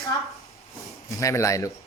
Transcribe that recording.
ครับ ไม่เป็นไรลูก